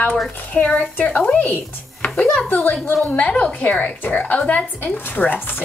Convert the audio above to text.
Our character, oh wait, we got the like little meadow character. Oh, that's interesting.